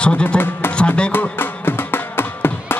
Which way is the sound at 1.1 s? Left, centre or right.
Left.